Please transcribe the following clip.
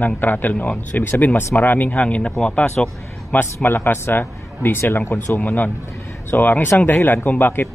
Ng throttle noon. So ibig sabihin, mas maraming hangin na pumapasok, mas malakas sa diesel ang konsumo noon. So ang isang dahilan kung bakit